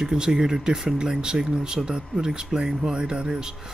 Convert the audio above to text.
You can see here they're different length signals, so that would explain why that is.